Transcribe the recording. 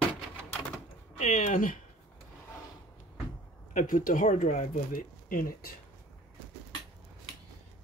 And I put the hard drive of it in it.